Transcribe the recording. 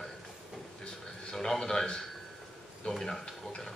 This way. So lambda is dominant co-character.